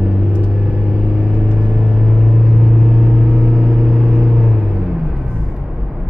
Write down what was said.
(no speech)